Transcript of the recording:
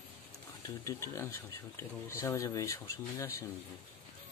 दो दो दो, आं सावसोहरदो। जाबाय जाबाय, सावसोमोन जासिगोन बियो।